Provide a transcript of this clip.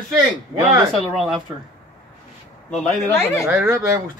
Sing. Get on this side around after. No, light it up. Light it. Light it up and we